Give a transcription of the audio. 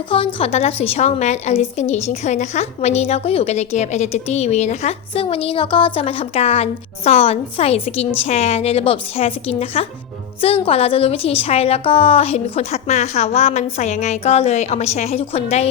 ทุกคนขอต้อนรับสู่ช่อง Mad Alice กันอีกเช่นเคยนะคะ วันนี้เราก็อยู่กันในเกม Identity V นะคะ ซึ่งวันนี้เราก็จะมาทำการสอนใส่ skin แชร์ในระบบแชร์ skin นะคะ ซึ่งกว่าเราจะรู้วิธีใช้แล้วก็เห็นมีคนทักมาค่ะว่ามันใส่ยังไงก็เลยเอามาแชร์ให้ทุกคนได้